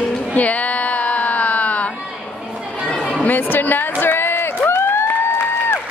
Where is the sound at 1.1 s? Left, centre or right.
Left.